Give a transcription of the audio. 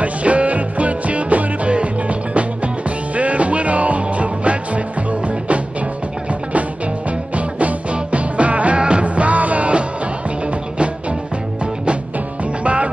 I should have quit you, pretty baby, then went on to Mexico. If I had to follow my